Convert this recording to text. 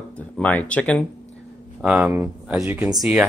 My chicken. As you can see, I